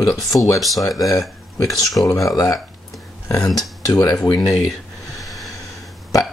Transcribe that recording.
We've got the full website there. We can scroll about that and do whatever we need. Back.